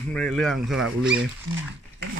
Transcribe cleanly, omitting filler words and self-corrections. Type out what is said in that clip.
ไม่เรื่องสระบุรี